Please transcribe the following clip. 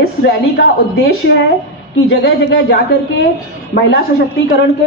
इस रैली का उद्देश्य है कि जगह जगह जाकर के महिला सशक्तिकरण के।